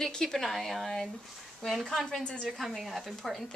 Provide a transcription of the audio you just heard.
To keep an eye on when conferences are coming up, important.